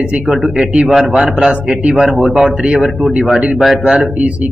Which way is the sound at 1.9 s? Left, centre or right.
Centre.